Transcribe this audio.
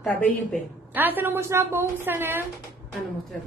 Tá bem em pé. Ah, você não mostrou a bolsa, né? Ah, não mostrei a